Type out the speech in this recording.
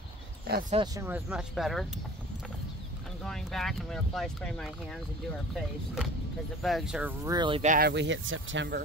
That session was much better. I'm going back. I'm going to fly spray my hands and do our face because the bugs are really bad. We hit September.